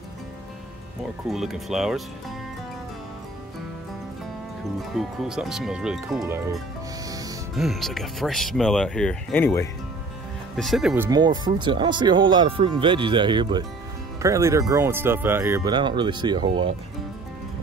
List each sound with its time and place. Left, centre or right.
1.3 s speech: centre
4.9 s speech: centre
11.1 s speech: centre